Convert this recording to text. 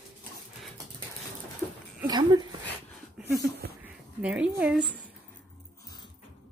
Come on. There he is.